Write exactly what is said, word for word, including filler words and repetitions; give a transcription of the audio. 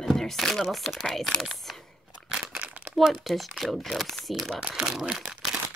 And there's some little surprises. What does JoJo Siwa come with?